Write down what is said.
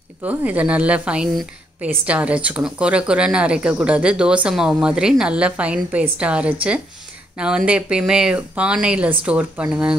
இப்போது இதை நல்லா ஃபைன் பேஸ்ட்டாக அரைச்சிக்கணும். கொர கொரன்னு அரைக்கக்கூடாது. தோசை மாவு மாதிரி நல்லா ஃபைன் பேஸ்ட்டாக அரைச்சி நான் வந்து எப்பயுமே பானையில் ஸ்டோர் பண்ணுவேன்.